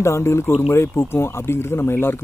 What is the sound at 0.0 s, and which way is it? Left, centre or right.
Speech, left.